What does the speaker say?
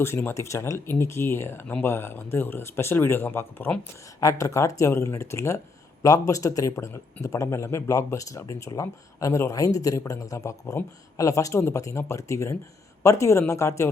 Cinema thief channel. இன்றைக்கி நம்ம வந்து ஒரு ஸ்பெஷல் வீடியோ தான் பார்க்க போகிறோம். ஆக்டர் கார்த்தி அவர்கள் நடித்துள்ள பிளாக் பஸ்டர் திரைப்படங்கள். இந்த படம் எல்லாமே பிளாக் பஸ்டர் அப்படின்னு சொல்லலாம். அது மாதிரி ஒரு 5 திரைப்படங்கள் தான் பார்க்க போகிறோம். அதில் ஃபஸ்ட்டு வந்து பார்த்திங்கன்னா பருத்தி வீரன். பருத்தி வீரன் தான் கார்த்தி.